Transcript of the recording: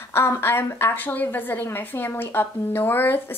I'm actually visiting my family up north.